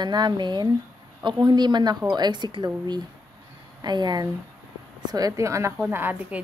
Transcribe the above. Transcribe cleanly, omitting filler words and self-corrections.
Namin. O kung hindi man ako, ay si Chloe. Ayan. So, ito yung anak ko na adik kay